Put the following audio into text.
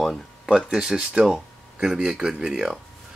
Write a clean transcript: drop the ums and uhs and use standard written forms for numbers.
But this is still going to be a good video.